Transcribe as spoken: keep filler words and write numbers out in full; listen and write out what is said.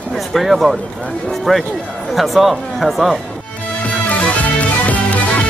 Let's pray about it, man. Let's pray. That's all. That's all.